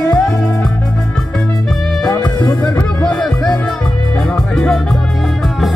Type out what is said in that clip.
Con el supergrupo de Z de la región latina.